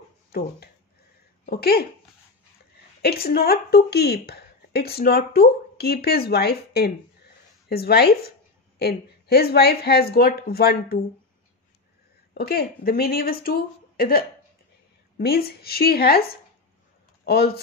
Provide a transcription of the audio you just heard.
Tote. Okay. It's not to keep. It's not to keep his wife in. His wife in. His wife has got one too. Okay. The meaning is two. The means she has also.